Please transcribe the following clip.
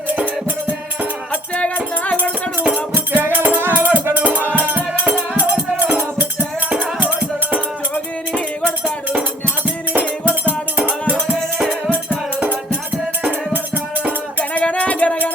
అచ్చేగల్లా కొడతాడు, బుచ్చేగల్లా కొడతాడు, జోగిని కొడతాడు, సన్యాసిని కొడతాడు. గనగన గనగన.